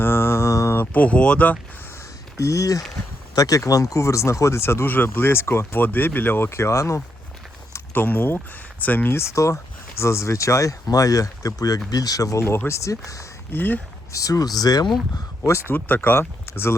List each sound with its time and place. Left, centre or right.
0.0 s mantra: left
0.9 s speech: left
2.4 s speech: left
3.3 s speech: left
3.7 s speech: left
5.8 s speech: left
7.9 s speech: left
9.3 s speech: left
11.9 s speech: left
12.4 s speech: left
13.5 s speech: left
14.1 s speech: left
15.7 s speech: left